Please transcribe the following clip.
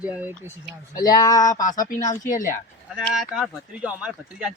અલ્યા, પાછા પીને આવશે અલ્યા. અરે, તમારો ભત્રીજો, અમારા ભત્રીજા.